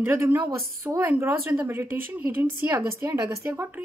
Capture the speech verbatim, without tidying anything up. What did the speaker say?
Indradyumna was so engrossed in the meditation, he didn't see Agastya, and Agastya got